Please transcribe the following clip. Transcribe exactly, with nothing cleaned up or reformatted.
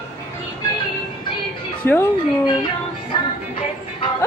Yavrum.